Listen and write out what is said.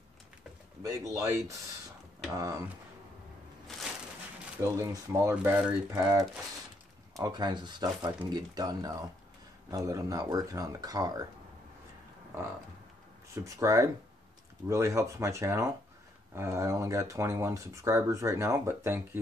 Big lights, building smaller battery packs, all kinds of stuff I can get done now that I'm not working on the car. Subscribe, really helps my channel. I only got 21 subscribers right now, but thank you.